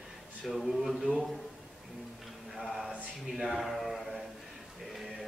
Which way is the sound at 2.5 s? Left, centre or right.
Centre.